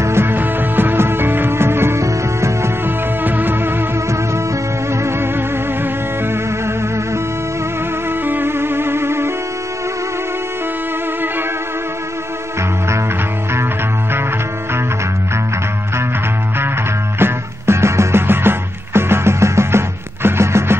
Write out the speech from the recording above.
(no speech)